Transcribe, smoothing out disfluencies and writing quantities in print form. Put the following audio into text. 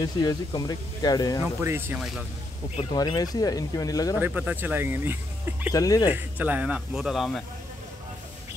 AC वैसी कमरे कैडे हैं ऊपर एसी हमारी क्लास में। ऊपर तुम्हारी में एसी है, इनकी में नहीं लग रहा। अरे पता चलाएंगे नहीं। चल नहीं रहे? चलाए ना, बहुत आराम है।